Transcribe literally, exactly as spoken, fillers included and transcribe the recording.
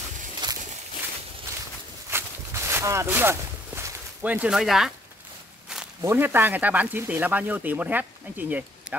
À đúng rồi, quên chưa nói giá. bốn hecta người ta bán chín tỷ là bao nhiêu tỷ một hecta anh chị nhỉ? Đó.